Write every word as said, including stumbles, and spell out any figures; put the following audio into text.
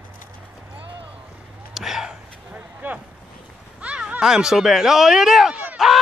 I am so bad. Oh, here they are.